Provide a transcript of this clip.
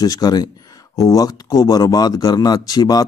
करें। वक्त को बर्बाद करना अच्छी बात।